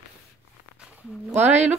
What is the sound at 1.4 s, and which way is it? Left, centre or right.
Speech, right.